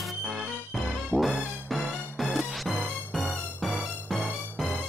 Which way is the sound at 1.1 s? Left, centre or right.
Centre.